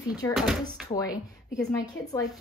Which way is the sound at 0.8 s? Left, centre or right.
Centre.